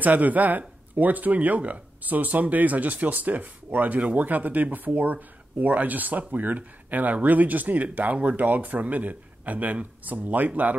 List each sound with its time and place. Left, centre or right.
0.0 s speech: right